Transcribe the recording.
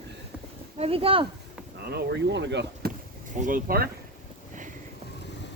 Where we go? I don't know where you want to go. Want to go to the park?